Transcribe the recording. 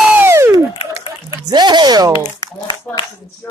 Damn! Last question. It's your